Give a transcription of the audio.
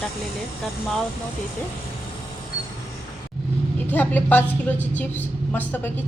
टाकलेले आहेत, कारण मावत नव्हते इथे. इथे आपले 5 किलोचे चिप्स मस्तपैकी.